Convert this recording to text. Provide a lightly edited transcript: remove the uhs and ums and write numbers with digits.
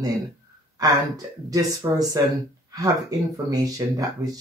And this person have information that which